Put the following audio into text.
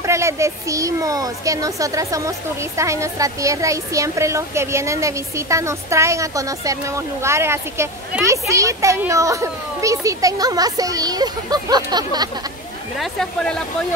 Siempre les decimos que nosotras somos turistas en nuestra tierra y siempre los que vienen de visita nos traen a conocer nuevos lugares, así que visítennos, visítennos más seguido. Gracias por el apoyo.